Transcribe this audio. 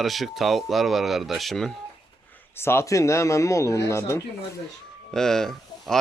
Karışık tavuklar var kardeşimin. Satıyorsun değil mi emmi oğlum bunlardan? Satıyorum kardeş. He.